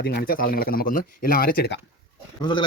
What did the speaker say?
ആദ്യം കാണിച്ച സാധനങ്ങളൊക്കെ നമുക്കൊന്ന് എല്ലാം അരച്ചെടുക്കാം.